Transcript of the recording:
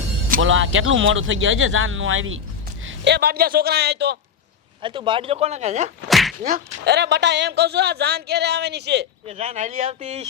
બોલો, આ કેટલું મોડું થઈ ગયું, હજે જાન નો આવી. એ બાડિયા છોકરા આય તો. આ તું બાડજો કોને કહે છે, હે? અરે બટા, એમ કહું છું, આ જાન ક્યારે આવવાની છે? એ જાન હાલી આવતી.